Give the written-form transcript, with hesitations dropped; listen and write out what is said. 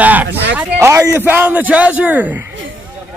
All right, you found the treasure.